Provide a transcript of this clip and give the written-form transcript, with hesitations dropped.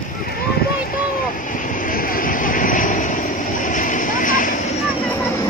Bobo itu.